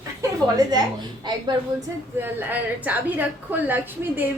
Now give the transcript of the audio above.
বলে দেয় একবার, বলছে চাবি রাখো লক্ষ্মী দেবী।